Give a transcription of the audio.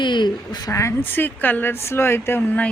Fancy కలర్స్లో అయితే ఉన్నాయి.